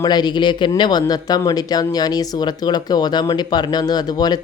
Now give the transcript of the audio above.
നമ്മളരികിലേക്ക് തന്നെ വന്നെത്താൻ വേണ്ടിയിട്ടാണ് ഞാൻ ഈ സൂറത്തുകളൊക്കെ ഓതാൻ വേണ്ടി പറഞ്ഞത്. അതുപോലെ.